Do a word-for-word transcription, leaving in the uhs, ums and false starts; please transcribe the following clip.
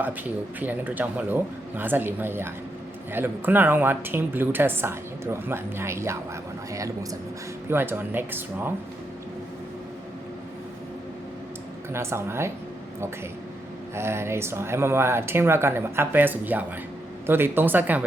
အဖြေကိုဖြေနိုင်တဲ့အတွက်ကြောင့်မလို့ငါးဆယ့်လေးမှတ်ရတယ်အဲအဲ့လိုခုနကတော့ team blue ထက်စာရင်သူတို့အမှတ်အများကြီးရသွားပါတော့အဲအဲ့လိုပုံစံမျိုးပြီးတော့ကျွန်တော် next round ခဏစောင့်လိုက်။ Okay အဲ next round အဲ့မှာ team red ကနေမှာ apple ဆိုရပါတယ်သူတို့ဒီသုံးစက္ကန့်။